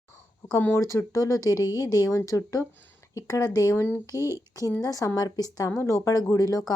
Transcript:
ఒక 3 చుట్టూలు తిరిగి దేవుని చుట్టూ ఇక్కడ దేవునికి కింద సమర్పిస్తాము. లోపల గుడిలో.